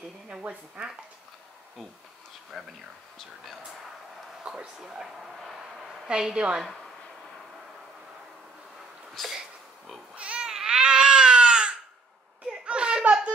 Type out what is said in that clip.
Didn't it was not. Ooh, just grabbing your Sir down. Of course you are. How you doing? Whoa. Can't climb up the